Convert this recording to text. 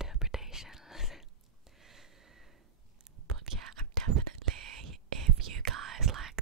Interpretations. But yeah, I'm definitely, if you guys like